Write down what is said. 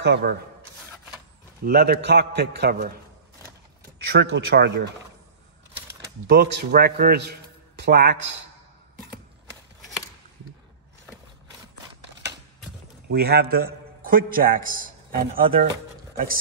Cover, leather cockpit cover, trickle charger, books, records, plaques. We have the QuickJacks and other accessories.